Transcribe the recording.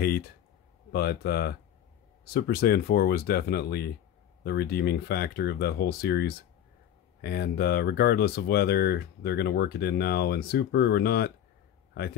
Hate, but Super Saiyan 4 was definitely the redeeming factor of that whole series. And regardless of whether they're going to work it in now in Super or not, I think